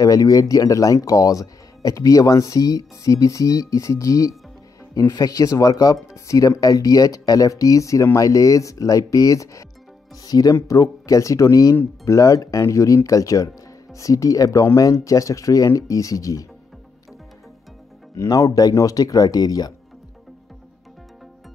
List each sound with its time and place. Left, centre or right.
0.0 s speech: left
18.1 s speech: left